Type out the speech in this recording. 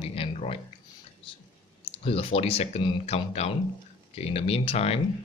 The Android. So there's a 40-second countdown. Okay, in the meantime,